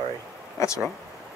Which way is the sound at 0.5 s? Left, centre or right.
Left.